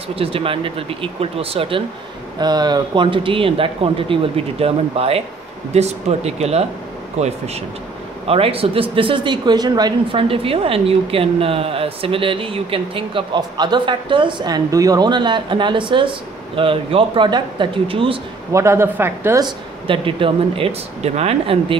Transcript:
Which is demanded will be equal to a certain quantity, and that quantity will be determined by this particular coefficient. All right, so this is the equation right in front of you, and you can similarly you can think up of other factors and do your own analysis, your product that you choose, what are the factors that determine its demand, and they